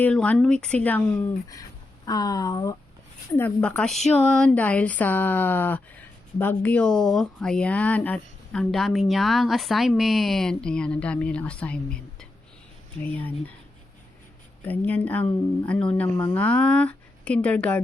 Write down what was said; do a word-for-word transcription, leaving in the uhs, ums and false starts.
One week silang ah, nagbakasyon dahil sa bagyo. Ayan, at ang dami niyang assignment. Ayan, ang dami nilang assignment. Ayan. Ganyan ang ano ng mga kindergarten.